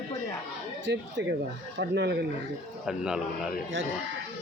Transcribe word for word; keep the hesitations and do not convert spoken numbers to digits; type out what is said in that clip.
చెప్తే కదా, పద్నాలుగున్నర. పద్నాలుగున్నర.